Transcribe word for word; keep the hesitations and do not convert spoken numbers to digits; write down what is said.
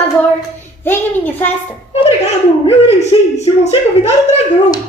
Favor, venha à minha festa. Obrigado, eu irei sim, se você convidar o dragão.